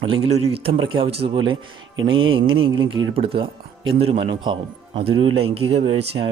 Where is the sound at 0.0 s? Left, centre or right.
Right.